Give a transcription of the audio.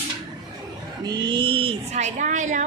นี่ใช้ได้แล้ว